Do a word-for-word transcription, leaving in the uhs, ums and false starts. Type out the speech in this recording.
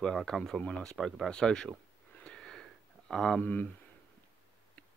Where I come from when I spoke about social. Um,